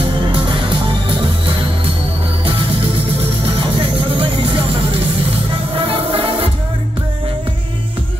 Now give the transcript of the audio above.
Okay, for the ladies, y'all remember this. Dirty babe.